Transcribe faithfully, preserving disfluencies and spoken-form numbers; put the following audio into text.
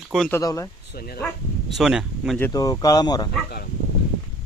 कोणता धावलाय? सोन्या. सोन्या म्हणजे तो काळा मोरा. काळा.